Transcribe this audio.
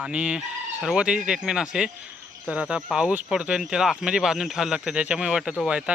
आणि सर्व त्याची ट्रीटमेंट असते. तर आता पाऊस पडतोय आणि त्याला आतमध्ये बांधून ठेवायला लागतं, त्याच्यामुळे वाटतं तो वैताग.